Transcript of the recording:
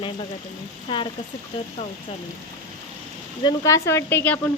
नाही बघा तुम्ही, सारखं सतत पाऊस चालू आहे. जणू का असं वाटतंय की आपण.